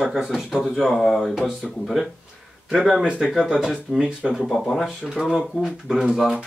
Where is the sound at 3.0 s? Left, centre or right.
Centre.